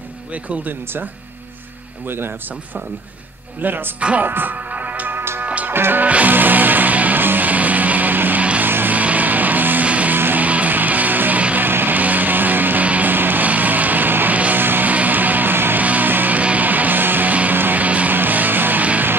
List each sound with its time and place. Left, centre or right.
0.3 s speech: right
2.0 s speech: right
4.2 s music: right
5.7 s speech: right
6.0 s music: right
6.3 s music: right
8.9 s music: right
10.1 s music: right
10.4 s music: right
15.8 s music: right